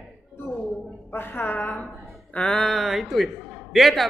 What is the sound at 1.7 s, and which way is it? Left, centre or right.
Speech, centre.